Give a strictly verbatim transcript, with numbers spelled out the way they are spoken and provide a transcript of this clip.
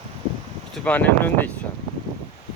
Kütüphanenin önündeyiz şu an.